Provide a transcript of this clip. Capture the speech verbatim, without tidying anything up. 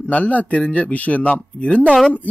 நல்லா தெரிஞ்ச விஷயம்தான். இருந்தாலும்.